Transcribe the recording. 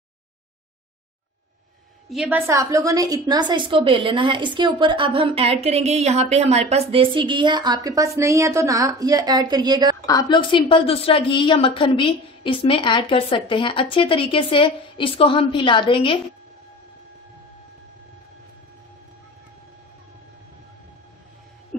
ये बस आप लोगों ने इतना सा इसको बेल लेना है। इसके ऊपर अब हम ऐड करेंगे, यहाँ पे हमारे पास देसी घी है, आपके पास नहीं है तो ना ये ऐड करिएगा, आप लोग सिंपल दूसरा घी या मक्खन भी इसमें ऐड कर सकते हैं। अच्छे तरीके से इसको हम फैला देंगे।